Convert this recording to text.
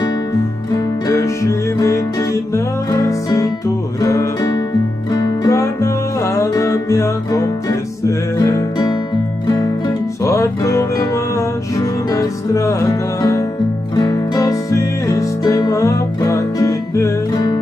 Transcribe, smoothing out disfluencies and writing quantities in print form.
Meu chimite na cintura, pra nada me acontecer. Sorto meu macho na estrada, no sistema patinê.